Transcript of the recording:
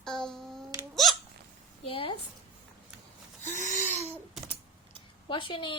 Yeah. Yes. What's your name?